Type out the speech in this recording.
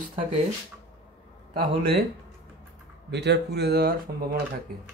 থাকে তাহলে মিটার পুড়ে যাওয়ার সম্ভাবনা থাকে।